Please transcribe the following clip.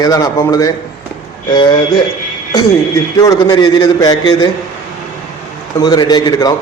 ഏതാണ്. അപ്പോൾ നമ്മളിത് ഇത് ഗിഫ്റ്റ് കൊടുക്കുന്ന രീതിയിൽ ഇത് പാക്ക് ചെയ്ത് നമുക്ക് റെഡിയാക്കി എടുക്കണം.